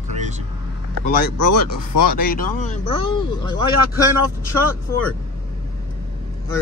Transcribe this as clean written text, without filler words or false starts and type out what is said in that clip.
Crazy. But like, bro, what the fuck they doing, bro? Like, why y'all cutting off the truck for? Like,